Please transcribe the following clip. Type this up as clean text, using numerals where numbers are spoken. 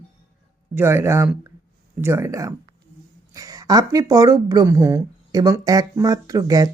জয় রাম, জয় রাম। আপনি পরব্রহ্ম এবং একমাত্র জ্ঞাতা।